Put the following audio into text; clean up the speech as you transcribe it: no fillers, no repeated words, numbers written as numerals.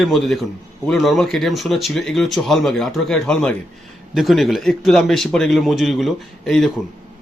মধ্যে দেখুন, ওগুলো নর্মাল কেডিয়াম সোনা ছিল, এগুলো হচ্ছে হলমার্কের, 18 ক্যারেট হলমার্কের। দেখুন এগুলো একটু দাম বেশি পড়ে, এগুলো মজুরিগুলো। এই দেখুন।